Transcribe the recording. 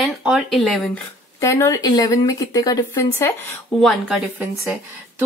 10 और 11, 10 और 11 में कितने का डिफरेंस है? 1 का डिफरेंस है। तो